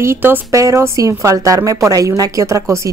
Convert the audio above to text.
Pero sin faltarme por ahí una que otra cosita.